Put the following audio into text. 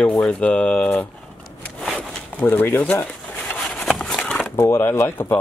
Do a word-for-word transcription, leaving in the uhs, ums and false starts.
Where the where the radio's at. But what I like about